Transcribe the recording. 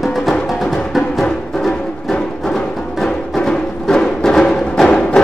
(no speech)